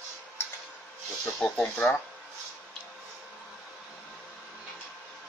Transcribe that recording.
Se você for comprar.